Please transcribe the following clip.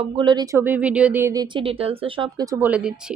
সবগুলোরই ছবি ভিডিও দিয়ে দিচ্ছি, ডিটেলসে সব কিছু বলে দিচ্ছি।